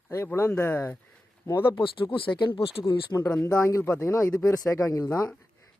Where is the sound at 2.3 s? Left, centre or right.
Left.